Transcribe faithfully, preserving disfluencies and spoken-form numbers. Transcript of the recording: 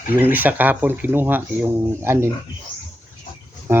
Yung isa kahapon kinuha, yung anim.